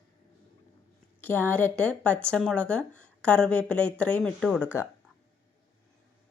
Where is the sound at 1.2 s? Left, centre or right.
Centre.